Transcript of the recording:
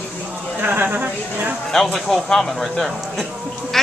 That was a cool comment right there.